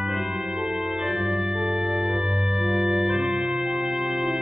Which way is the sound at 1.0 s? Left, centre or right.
Centre.